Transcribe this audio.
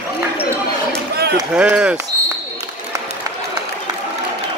Good pass.